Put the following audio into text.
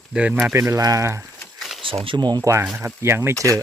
เดินมาเป็นเวลา 2 ชั่วโมงกว่านะครับ ยังไม่เจอ